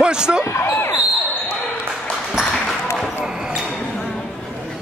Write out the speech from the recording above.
Push them.